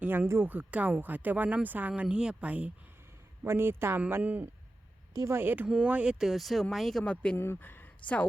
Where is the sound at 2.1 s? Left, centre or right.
Centre.